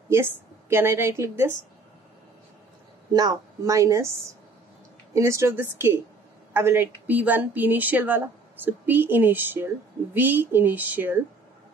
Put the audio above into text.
Yes, can I write like this? Now minus, instead of this K, I will write P1, P initial wala. So P initial, V initial.